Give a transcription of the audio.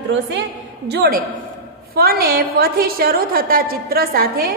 ચિત્રો સે જોડે. ફને ફથી શરૂ થતા ચિત્ર સાથે.